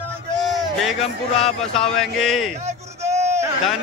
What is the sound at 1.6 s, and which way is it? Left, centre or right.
Speech, centre.